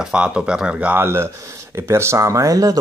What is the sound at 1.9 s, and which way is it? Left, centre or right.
Speech, right.